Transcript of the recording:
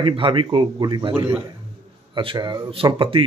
ही भाभी को गोली मारी गई है। अच्छा, संपत्ति।